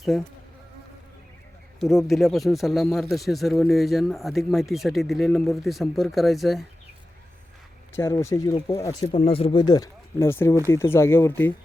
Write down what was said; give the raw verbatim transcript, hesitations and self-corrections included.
रोप दिल्यापासून सल्ला, मार्गदर्शन, सर्व नियोजन. अधिक माहितीसाठी दिलेल्या नंबरवरती संपर्क करायचा आहे. चार वर्षाची रोपं आठशे पन्नास रुपये दर नर्सरीवरती, इथं जागेवरती.